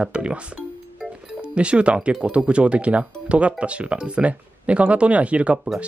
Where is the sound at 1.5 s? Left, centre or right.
Right.